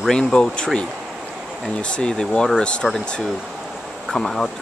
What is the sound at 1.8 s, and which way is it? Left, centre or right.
Speech, centre.